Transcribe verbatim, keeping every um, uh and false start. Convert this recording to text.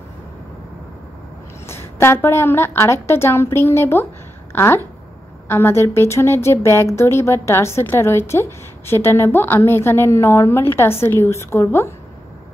তারপরে আমরা আরেকটা জাম্পরিং নেব আর আমাদের পেছনের যে ব্যাগ দড়ি বা টার্সেলটা রয়েছে সেটা নেব। আমি এখানে normal tassel use করব।